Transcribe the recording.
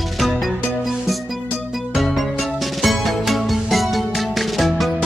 (no speech)